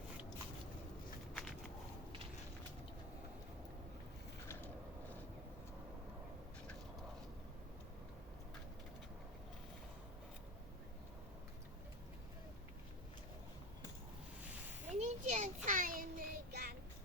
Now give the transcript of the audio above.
Meni.